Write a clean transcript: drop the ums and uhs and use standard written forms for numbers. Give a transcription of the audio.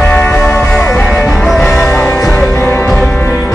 And the love I'm taking with me.